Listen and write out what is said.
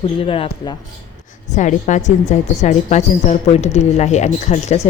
पुढील गळा आपला 5.5 इंच आहे, तर 5.5 इंचावर पॉईंट दिलेला आहे आणि खालच्या.